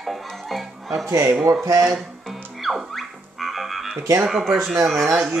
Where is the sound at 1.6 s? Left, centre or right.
Right.